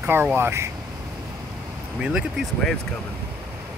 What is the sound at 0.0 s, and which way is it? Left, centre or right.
Speech, right.